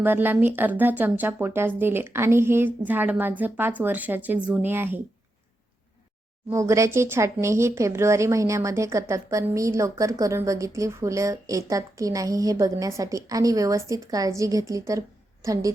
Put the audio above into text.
नंबरला मी अर्धा चमचा पोटॅश दिले आणि हे झाड माझं 5 वर्षाचे जुने आहे. मोगऱ्याची छाटणी ही फेब्रुवारी महिन्यामध्ये करतात, पण मी लवकर करून बघितली फुलं येतात की नाही हे बघण्यासाठी आणि व्यवस्थित काळजी घेतली तर थंडीत.